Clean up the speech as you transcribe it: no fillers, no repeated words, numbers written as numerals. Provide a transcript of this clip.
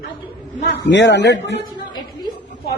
Near 100. At least.